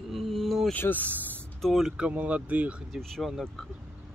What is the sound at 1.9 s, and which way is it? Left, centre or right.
Speech, centre.